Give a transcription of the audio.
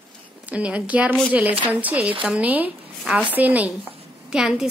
અને 11મું જે લેસન છે એ તમને આવશે નહીં. ધ્યાનથી.